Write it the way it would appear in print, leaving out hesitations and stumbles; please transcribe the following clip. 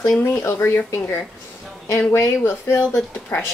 Cleanly over your finger, and whey will fill the depression.